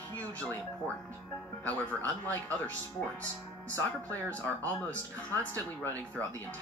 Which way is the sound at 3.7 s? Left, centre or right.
Left.